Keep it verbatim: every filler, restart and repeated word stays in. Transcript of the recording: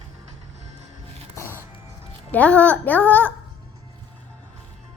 เดี๋ยวเหอะ เดี๋ยวเหอะ